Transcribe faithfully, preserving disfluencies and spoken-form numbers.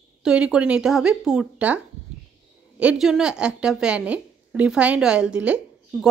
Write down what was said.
তৈরি করে নিতে হবে পুরটা। এর জন্য একটা প্যানে রিফাইন্ড অয়েল দিলে।